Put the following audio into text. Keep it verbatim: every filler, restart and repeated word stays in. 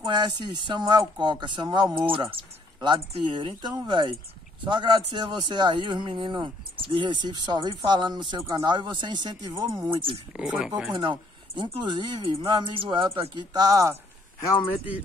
Conhece Samuel Coca, Samuel Moura, lá de Pinheiro. Então, velho, só agradecer a você aí, os meninos de Recife só vem falando no seu canal e você incentivou muito. Não foi pouco não. Inclusive, meu amigo Elton aqui tá realmente.